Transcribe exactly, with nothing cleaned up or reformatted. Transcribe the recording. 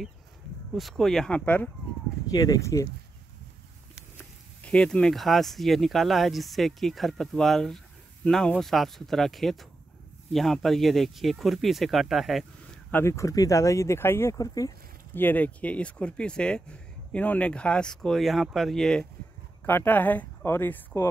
उसको यहाँ पर ये देखिए खेत में घास ये निकाला है, जिससे कि खरपतवार ना हो, साफ़ सुथरा खेत हो। यहाँ पर ये देखिए खुरपी से काटा है। अभी खुरपी दादाजी दिखाइए खुरपी। ये देखिए इस खुरपी से इन्होंने घास को यहाँ पर ये काटा है और इसको।